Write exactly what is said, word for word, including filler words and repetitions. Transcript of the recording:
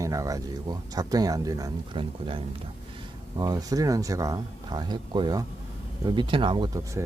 나가지고 작동이 안 되는 그런 고장입니다. 어, 수리는 제가 다 했고요. 요 밑에는 아무것도 없어요.